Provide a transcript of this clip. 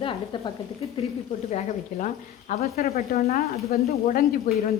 அடுத்த பக்கத்துக்கு திருப்பி போட்டு வேக வைக்கலாம். அவசரப்பட்டோன்னா அது வந்து உடஞ்சி போயிடும்.